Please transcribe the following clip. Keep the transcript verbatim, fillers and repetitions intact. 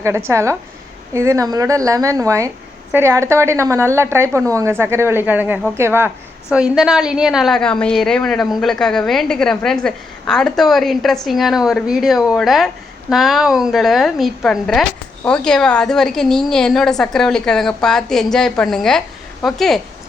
கிடைச்சாலும் இது நம்மளோட லெமன் வைன். சரி, அடுத்த வாட்டி நம்ம நல்லா ட்ரை பண்ணுவோங்க சர்க்கரை வள்ளி கிழங்கு, ஓகேவா? ஸோ இந்த நாள் இனிய நாளாக அமைய இறைவனிடம் உங்களுக்காக வேண்டுகிறேன் ஃப்ரெண்ட்ஸ். அடுத்த ஒரு இன்ட்ரெஸ்டிங்கான ஒரு வீடியோவோட நான் உங்களை மீட் பண்ணுறேன், ஓகேவா? அது வரைக்கும் நீங்கள் என்னோடய சர்க்கரைவள்ளி கிழங்கை பார்த்து என்ஜாய் பண்ணுங்கள், ஓகே.